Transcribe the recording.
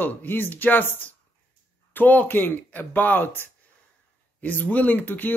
He's just talking about, he's willing to kill.